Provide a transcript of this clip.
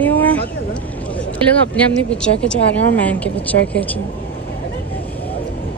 लोग अपनी अपनी पिक्चर खिंचवा रहे हैं और मैं इनकी पिक्चर खींच रही हूँ।